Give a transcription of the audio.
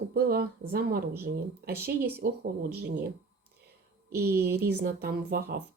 Купила заморожені, а ще є охолоджені. І різна там вага в